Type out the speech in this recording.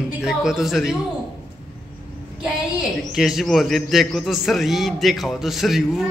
देखो तो सही। क्या है ये? कैसी बोलती है, देखो तो सही, दिखाओ तो सही।